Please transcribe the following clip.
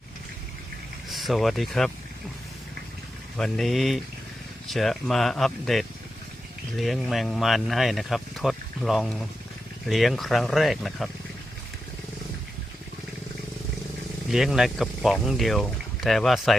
สวัสดีครับ วันนี้ จะมาอัปเดต เลี้ยงแมงมันให้นะครับ ทดลอง เลี้ยงครั้งแรกนะครับ เลี้ยงในกระป๋องเดียว แต่ว่าใส่